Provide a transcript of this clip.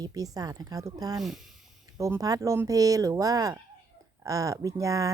ปีศาจนะคะ ทุกท่าน ลมพัดลมเพหรือว่า วิญญาณ